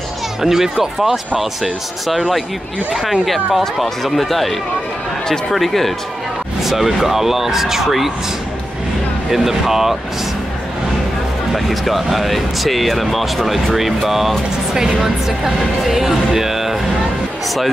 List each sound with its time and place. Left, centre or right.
0.4 s speech: centre
6.6 s speech: centre
9.3 s speech: centre
11.5 s speech: centre
14.7 s speech: centre